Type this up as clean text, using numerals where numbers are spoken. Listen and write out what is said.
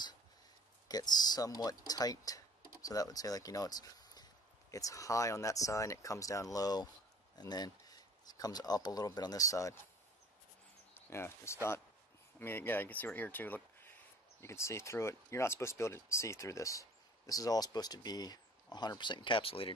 Gets somewhat tight, so that would say, like, you know, it's high on that side and it comes down low, and then it comes up a little bit on this side. Yeah, it's not, I mean, yeah, you can see right here too, look, you can see through it. You're not supposed to be able to see through this. This is all supposed to be 100% encapsulated.